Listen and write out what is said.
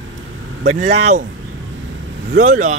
Bệnh lao, rối loạn.